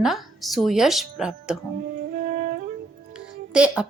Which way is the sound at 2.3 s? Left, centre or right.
Right.